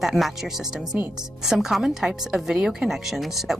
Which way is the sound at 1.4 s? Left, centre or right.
Centre.